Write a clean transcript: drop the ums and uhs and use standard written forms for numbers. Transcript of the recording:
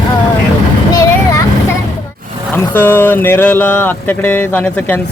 नेरळला. चला मी तुम्हाला आमचं नेरळला आत्याकडे जाण्याचं कॅन्सल.